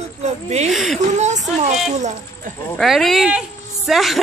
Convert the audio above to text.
Look, big kula, small kula. Ready? Set.